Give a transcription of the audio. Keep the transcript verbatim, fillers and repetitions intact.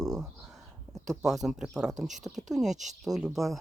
Топазом препаратом, чи то петунія, чи то люба.